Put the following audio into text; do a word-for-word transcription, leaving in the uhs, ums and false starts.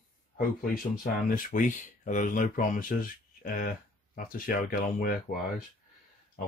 Hopefully sometime this week, although there's no promises. Uh, I have to see how I get on work-wise. I'll